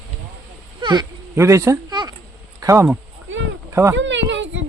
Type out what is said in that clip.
येऊ द्यायचं? खावा मग, खावा. तुम्ही.